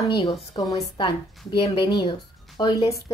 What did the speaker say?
Amigos, ¿cómo están? Bienvenidos. Hoy les